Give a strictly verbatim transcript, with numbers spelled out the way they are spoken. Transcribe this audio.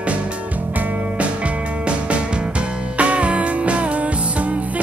I know something.